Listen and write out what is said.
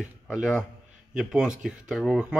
а-ля японских торговых марок.